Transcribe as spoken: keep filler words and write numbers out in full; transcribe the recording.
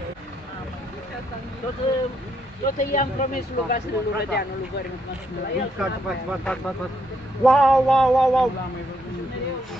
Tot, tot i-am promis lui Vasile lui Rădeanu, lui Vărmic, mă duc la el. Wow, wow, wow, wow!